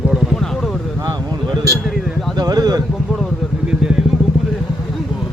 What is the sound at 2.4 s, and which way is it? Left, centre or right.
Speech, right.